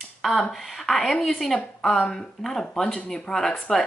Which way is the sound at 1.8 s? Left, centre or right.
Centre.